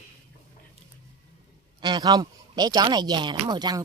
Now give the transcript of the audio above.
À không, bé chó này già lắm rồi, răng.